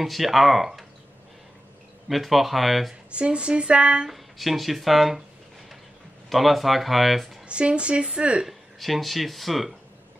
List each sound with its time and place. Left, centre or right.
0.0 s speech: centre
2.0 s speech: centre
3.1 s speech: right
4.1 s speech: centre
6.3 s speech: centre
7.4 s speech: right
8.5 s speech: centre